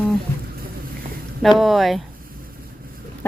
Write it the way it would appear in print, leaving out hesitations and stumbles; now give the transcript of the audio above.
โดย